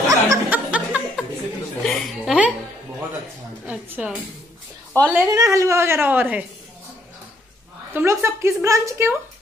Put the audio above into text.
हैं? बहुत अच्छा है। अच्छा, और ले लेना हलवा वगैरह और है। तुम लोग सब किस ब्रांच के हो?